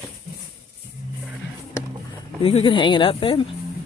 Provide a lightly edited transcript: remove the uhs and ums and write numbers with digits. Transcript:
You think we could hang it up, babe?